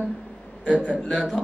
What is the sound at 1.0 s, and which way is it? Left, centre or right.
Speech, centre.